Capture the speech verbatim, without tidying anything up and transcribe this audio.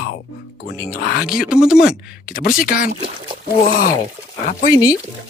Kuning lagi yuk teman-teman. Kita bersihkan. Wow, apa ini?